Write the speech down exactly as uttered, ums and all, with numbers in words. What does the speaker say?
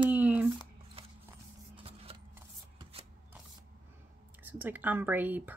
So it's like ombre.